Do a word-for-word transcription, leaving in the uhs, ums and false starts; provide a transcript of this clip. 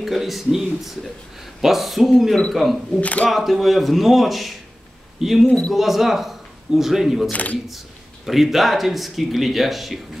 Колеснице, по сумеркам укатывая в ночь, ему в глазах уже не воцарится, предательски глядящих в